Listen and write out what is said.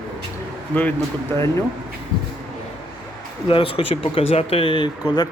Вивідну котельню. Зараз хочу показати колектор.